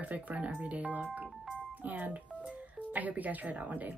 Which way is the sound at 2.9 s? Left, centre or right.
Right.